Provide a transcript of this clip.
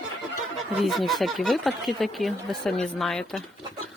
Різні всякі випадки такі, ви самі знаєте.